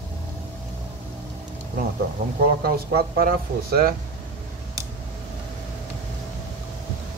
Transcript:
Pronto, ó. Vamos colocar os quatro parafusos, certo?